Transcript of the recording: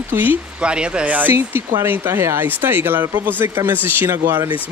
E 40 reais. 140 reais. Tá aí, galera, pra você que tá me assistindo agora nesse